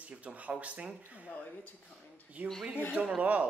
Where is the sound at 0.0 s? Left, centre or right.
Right.